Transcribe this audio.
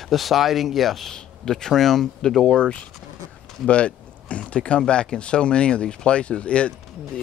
The siding, yes, the trim, the doors, but to come back in so many of these places, it